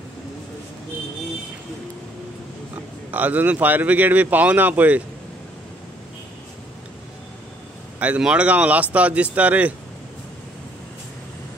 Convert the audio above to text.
अजून fire brigade B पावना पळय. आयज मडगांव लास्ता दिसता रे.